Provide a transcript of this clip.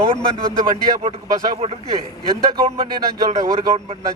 Government வந்து வண்டியா போட்டிருக்கு, பஸ்ஸா போட்டிருக்கு. எந்த கவர்மெண்ட்டையும் நான் சொல்றேன், ஒரு கவர்மெண்ட் நான்.